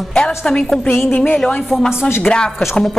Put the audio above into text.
Elas também compreendem melhor informações gráficas, como por